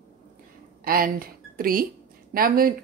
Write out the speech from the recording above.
And 3. Now I'm